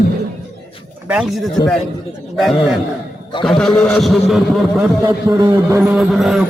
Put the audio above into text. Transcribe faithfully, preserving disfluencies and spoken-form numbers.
Bank জিতেছে, bank bank bank. Kathalia Sundarpur কোটচাঁদপুরের দলীয় অধিনায়ক।